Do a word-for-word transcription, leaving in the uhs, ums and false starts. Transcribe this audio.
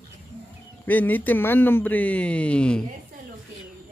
Venite, man, hombre.